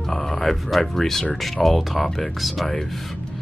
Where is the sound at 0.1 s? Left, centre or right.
Centre.